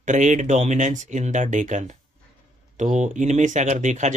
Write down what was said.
Trade dominance in the Deccan. तो इनमें से अगर देखा